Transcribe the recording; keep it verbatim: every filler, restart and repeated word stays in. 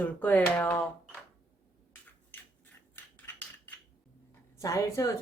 줄 거예요. 잘 저어.